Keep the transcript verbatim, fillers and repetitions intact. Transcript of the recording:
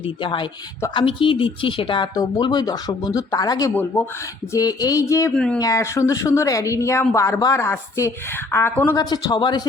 দিতে হয়। তো আমি কি দিচ্ছি সেটা তো বলবোই দর্শক বন্ধু, তার আগে বলবো যে এই যে সুন্দর সুন্দর অ্যাডিনিয়াম বারবার আসছে, কোনো গাছে ছবার এসে।